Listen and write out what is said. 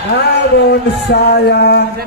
Namun sayang.